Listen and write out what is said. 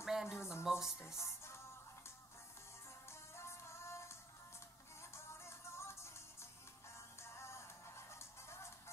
Man doing the mostest.